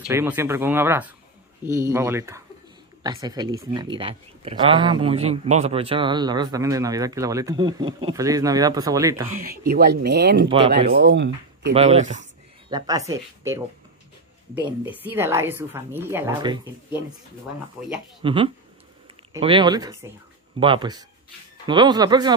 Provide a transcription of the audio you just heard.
Seguimos siempre con un abrazo. Y va, abuelita. Pase feliz Navidad. Ah, muy bien. Vamos a aprovechar a darle el abrazo también de Navidad aquí a la abuelita. Feliz Navidad, pues, abuelita. Igualmente, va, pues. Varón. Que Dios va, abuelita la pase, pero bendecida la de su familia, la de quienes lo van a apoyar. Muy bien, abuelita. Va, pues. Nos vemos en la próxima.